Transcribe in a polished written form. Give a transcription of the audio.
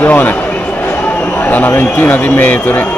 Da una ventina di metri.